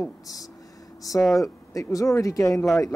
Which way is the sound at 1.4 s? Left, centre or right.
Left.